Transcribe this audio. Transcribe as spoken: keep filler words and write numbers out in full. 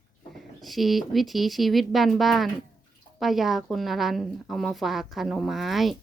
ชีวิถีชีวิตบ้านๆ ป้ายาคนอรัญเอามาฝากค่ะหน่อไม้